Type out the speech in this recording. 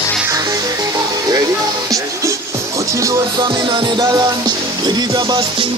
Ready? Coachy load from in a Netherland. Ready grab a sting.